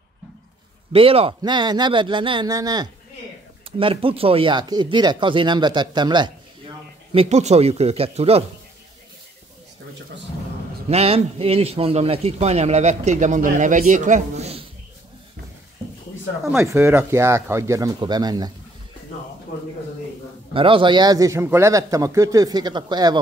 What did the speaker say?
Béla, ne vedd le, ne. Mert pucolják, itt direkt azért nem vetettem le. Még pucoljuk őket, tudod? Nem, én is mondom nekik, majdnem levették, de mondom, ne vegyék le. Na, majd fölrakják, hagyjad, amikor bemennek. Na, akkor még az a négy van. Mert az a jelzés, amikor levettem a kötőféket, akkor el van.